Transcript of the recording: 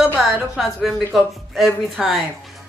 But I don't plan to wear makeup every time.